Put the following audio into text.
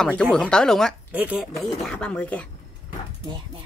Mà chú Mười không tới luôn á. Để kìa, để dạ 30 kìa. Nè nè.